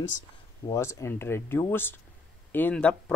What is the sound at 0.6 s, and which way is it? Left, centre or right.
Speech, centre.